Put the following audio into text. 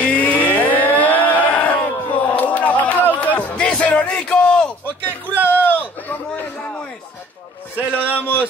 ¡Un aplauso! ¡Díselo, Nico! ¡Ok, jurado! ¿Cómo es la nuez? Se lo damos.